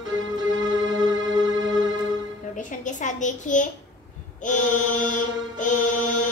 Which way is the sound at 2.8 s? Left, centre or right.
Left.